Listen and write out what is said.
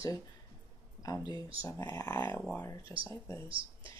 To do. So I'm gonna add water just like this.